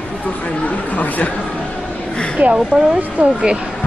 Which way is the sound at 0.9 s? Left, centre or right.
Left.